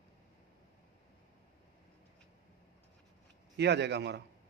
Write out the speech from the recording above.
ये आ जाएगा हमारा।